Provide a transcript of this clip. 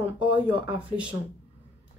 From all your affliction.